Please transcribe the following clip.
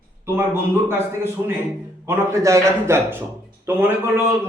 তোমার বন্ধুর কাছ থেকে শুনে কোনো একটা জায়গাতে যাচ্ছ, তো মনে করলো।